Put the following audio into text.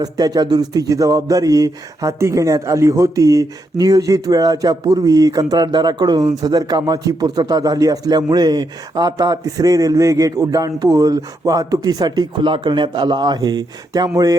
रस्त्याच्या दुरुस्तीची जबाबदारी हाती घेण्यात आली होती. नियोजित वेळाच्या पूर्वी कंत्राटदाराकडून सदर कामाची पूर्तता झाली असल्यामुळे आता तिसरे रेल्वे गेट उड्डाणपूल वाहतुकीसाठी खुला करण्यात आला आहे. त्यामुळे.